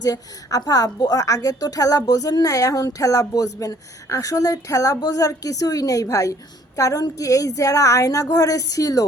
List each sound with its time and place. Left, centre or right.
0.0 s a woman's voice: left